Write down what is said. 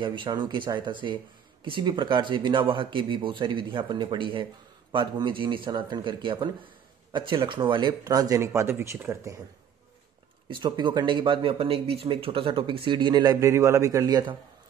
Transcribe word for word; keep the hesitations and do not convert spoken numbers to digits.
या विषाणु की सहायता से, किसी भी प्रकार से बिना वाहक के भी बहुत सारी विधियां अपन ने पढ़ी है। पादपों में जीन स्थानांतरण करके अपन अच्छे लक्षणों वाले ट्रांसजेनिक पादप विकसित करते हैं। इस टॉपिक को करने के बाद में अपन ने एक बीच में एक छोटा सा topic C D N A library वाला भी कर लिया था।